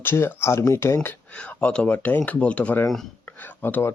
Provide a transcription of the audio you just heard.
হচ্ছে army tank অথবা tank বলতে পারেন, অথবা।